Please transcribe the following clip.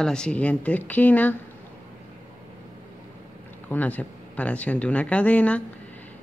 A la siguiente esquina, con una separación de una cadena.